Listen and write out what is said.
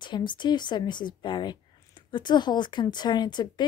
Tim's teeth," said Mrs. Berry. "Little holes can turn into